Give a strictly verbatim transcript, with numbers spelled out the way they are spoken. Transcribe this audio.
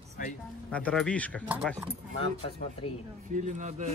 На дровишках. Бачиш? Мам, посмотри. Фили надо.